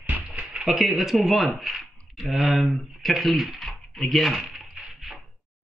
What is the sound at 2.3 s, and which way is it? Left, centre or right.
Speech, centre.